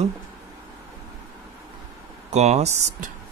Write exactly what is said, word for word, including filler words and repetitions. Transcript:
Cost.